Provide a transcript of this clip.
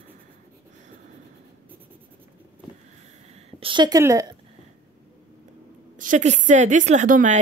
الشكل السادس، لاحظوا معايا.